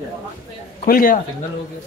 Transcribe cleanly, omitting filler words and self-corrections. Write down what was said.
खुल गया।